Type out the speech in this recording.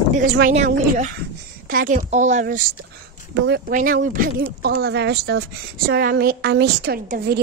Because right now we are packing all of our stuff. But right now we're packing all of our stuff. Sorry, I may start the video.